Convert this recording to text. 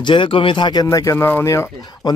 যেরকমই থাকেন না কেন উনি।